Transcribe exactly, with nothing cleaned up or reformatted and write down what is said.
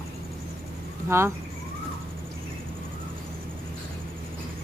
Ha?